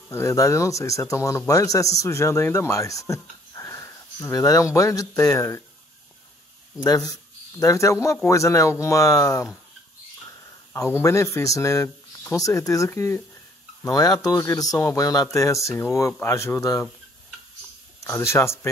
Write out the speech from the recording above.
Na verdade eu não sei se é tomando banho ou se é se sujando ainda mais. Na verdade é um banho de terra. Deve ter alguma coisa, né? Algum benefício, né? Com certeza que não é à toa que eles tomam banho na terra assim, ou ajuda a deixar as